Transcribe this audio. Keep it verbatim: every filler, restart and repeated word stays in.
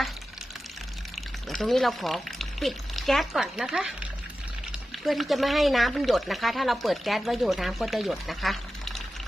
เดี๋ยวตรงนี้เราขอปิดแก๊สก่อนนะคะ เพื่อที่จะไม่ให้น้ำมันหยดนะคะ ถ้าเราเปิดแก๊สไว้อยู่น้ำก็จะหยดนะคะ